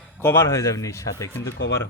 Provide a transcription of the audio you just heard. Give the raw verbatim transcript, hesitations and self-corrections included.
Cover হয়ে যাবে নির সাথে, কিন্তু কভার।